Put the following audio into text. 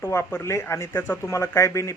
वापरले आणि त्याचा तुम्हाला काय बेनिफिट.